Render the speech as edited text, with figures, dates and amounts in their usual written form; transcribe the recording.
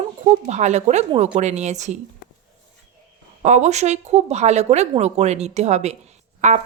খুব ভালো করে গুঁড়ো করে নিয়েছি। অবশ্যই খুব ভালো করে গুঁড়ো করে নিতে হবে।